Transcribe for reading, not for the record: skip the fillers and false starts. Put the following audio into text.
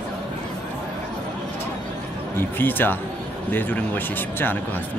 이 비자 내주는 것이 쉽지 않을 것 같습니다.